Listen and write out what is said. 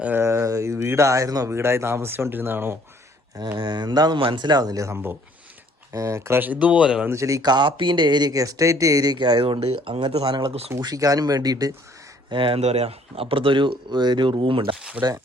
വീടായിരുന്നോ, വീടായി താമസിച്ചുകൊണ്ടിരുന്നതാണോ, എന്താണെന്ന് മനസ്സിലാവുന്നില്ല സംഭവം. ക്രഷ് ഇതുപോലെ എന്ന് വെച്ചാൽ ഈ കാപ്പീന്റെ ഏരിയ ഒക്കെ എസ്റ്റേറ്റ് ഏരിയ ഒക്കെ ആയതുകൊണ്ട് അങ്ങനത്തെ സാധനങ്ങളൊക്കെ സൂക്ഷിക്കാനും വേണ്ടിയിട്ട് എന്താ പറയുക, അപ്പുറത്തൊരു റൂമുണ്ട്. ഇവിടെ.